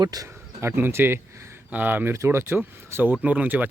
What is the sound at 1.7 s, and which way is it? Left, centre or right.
Speech, right.